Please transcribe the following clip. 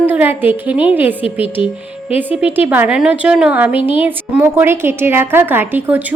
বন্ধুরা, দেখে নিন রেসিপিটি। রেসিপিটি বানানোর জন্য আমি নিয়েছি ডুমো করে কেটে রাখা গাটি কচু।